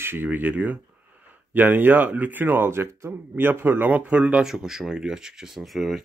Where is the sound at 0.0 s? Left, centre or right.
Right.